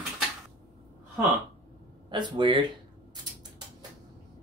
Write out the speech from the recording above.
Huh. That's weird.